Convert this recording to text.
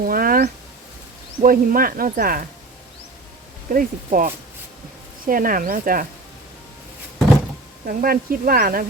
หัว บัวหิมะเนาะจ้ะ ก็เลยสิปอก แช่น้ำเนาะจ้ะ หลังบ้านคิดว่านะ